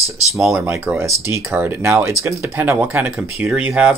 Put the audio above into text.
Smaller micro SD card. Now, it's going to depend on what kind of computer you have.